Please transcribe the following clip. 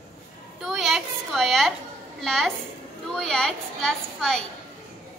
2x square plus 2x plus 5.